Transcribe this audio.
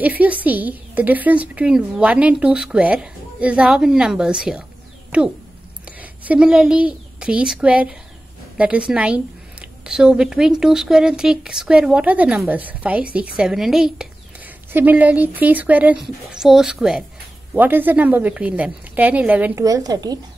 If you see, the difference between 1 and 2 square is how many numbers here? 2. Similarly, 3 square, that is 9. So between 2 square and 3 square, what are the numbers? 5, 6, 7 and 8. Similarly, 3 square and 4 square, what is the number between them? 10, 11, 12, 13,